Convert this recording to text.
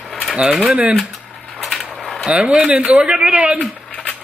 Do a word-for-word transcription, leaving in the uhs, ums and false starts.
I'm winning. I'm winning. Oh, I got another one.